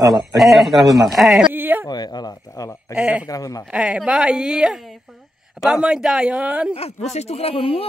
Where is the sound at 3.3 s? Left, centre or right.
Left.